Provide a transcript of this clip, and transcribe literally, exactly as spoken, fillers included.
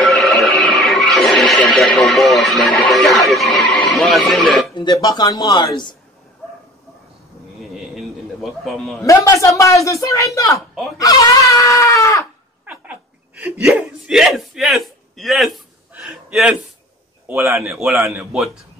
Back on Mars, man. Mars in there. In the back on Mars. In, in, in the back on Mars. Remember some Mars, they surrender. Okay. Ah! Yes, yes, yes, yes, yes. Hold on there, hold on there. But.